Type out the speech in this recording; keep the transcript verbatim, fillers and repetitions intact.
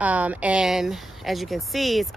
Um, and as you can see, it's